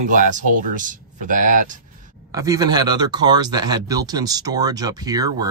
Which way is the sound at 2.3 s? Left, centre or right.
Centre.